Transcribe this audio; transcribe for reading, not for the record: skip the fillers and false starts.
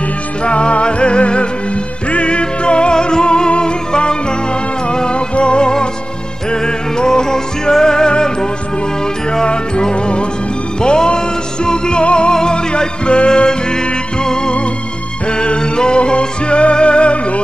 Israel, y prorrumpa una voz en los cielos, gloria a Dios, con su gloria y plenitud, en los cielos.